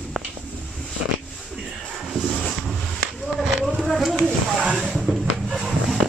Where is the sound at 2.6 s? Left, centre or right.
Centre.